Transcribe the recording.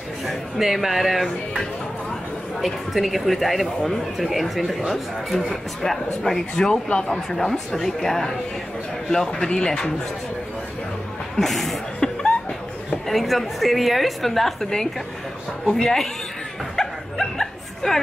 Nee, maar toen ik in Goede Tijden begon, toen ik 21 was, toen sprak ik zo plat Amsterdams dat ik op logopedieles moest. En ik zat serieus vandaag te denken of jij...